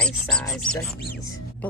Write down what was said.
Nice size duckies. But